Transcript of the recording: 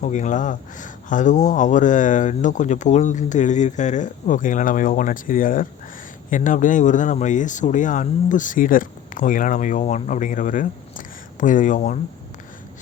ஓகேங்களா? அதுவும் அவர் இன்னும் கொஞ்சம் புகழ்ந்து எழுதியிருக்காரு. ஓகேங்களா? நம்ம யோவான் நற்செய்தியாளர் என்ன அப்படின்னா, இவர் தான் நம்ம இயேசுடைய அன்பு சீடர். ஓகேங்களா? நம்ம யோவான் அப்படிங்கிறவர், புனித யோவான்.